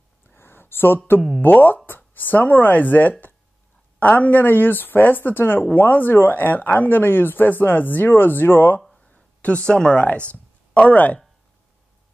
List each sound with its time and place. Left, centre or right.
0.3 s a sound: left
1.4 s speech: left
9.0 s speech: left